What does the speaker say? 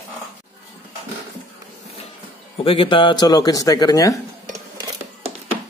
Oke, kita colokin stekernya.